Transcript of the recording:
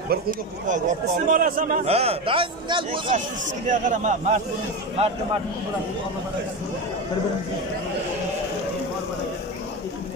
Bir qo'lga pul qoldi, olib qoldi. Ism olasanmi? Ha, dangal o'zi. Sizga qarama, mard mardga mard bo'ladi. Alloh barakasini bir-birimizga.